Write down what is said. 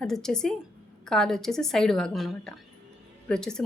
అది వచ్చేసి కాలు వచ్చేసి సైడ్ భాగం అనమాట. ఇప్పుడు వచ్చేసి.